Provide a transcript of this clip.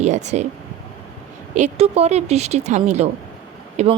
আছে। একটু পরে বৃষ্টি থামিল এবং।